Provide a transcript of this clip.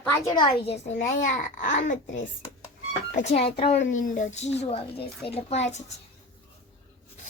પાંચડો આવી જશે ને અહીંયા આમ જ રહેશે. પછી અહીંયા ત્રણ મીંડો 0 આવી જશે, એટલે 5 છે.